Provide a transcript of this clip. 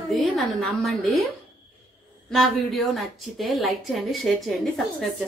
నన్ను నమ్మండి. నా వీడియో నచ్చితే లైక్ చేయండి, షేర్ చేయండి, సబ్స్క్రైబ్.